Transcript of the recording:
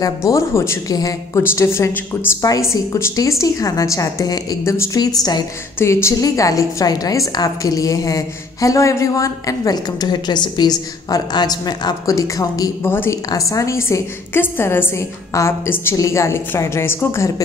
आप बोर हो चुके हैं, कुछ डिफरेंट, कुछ स्पाइसी, कुछ टेस्टी खाना चाहते हैं एकदम स्ट्रीट स्टाइल, तो ये chilli garlic fried rice आपके लिए है। Hello everyone and welcome to Hit Recipes. और आज मैं आपको दिखाऊंगी बहुत ही आसानी से किस तरह से आप इस chilli garlic fried rice को घर पे